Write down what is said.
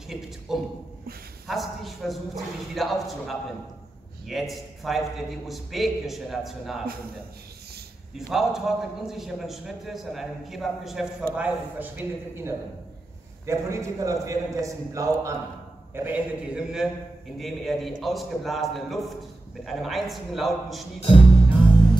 Kippt um. Hastig versucht sie, sich wieder aufzurappeln. Jetzt pfeift er die usbekische Nationalhymne. Die Frau torkelt unsicheren Schrittes an einem Kebabgeschäft vorbei und verschwindet im Inneren. Der Politiker läuft währenddessen blau an. Er beendet die Hymne, indem er die ausgeblasene Luft mit einem einzigen lauten Schniefer durch die Nase.